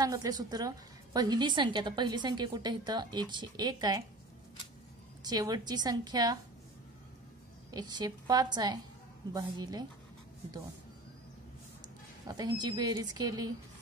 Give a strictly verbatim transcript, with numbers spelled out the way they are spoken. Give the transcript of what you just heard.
सांगितले सूत्र? पहिली संख्या. तर पहिली संख्या कुठे इथं? एकशे एक आहे. शेवटची संख्या एकशे पाच आहे, भागिले दोन. आता ह्यांची बेरीज केली.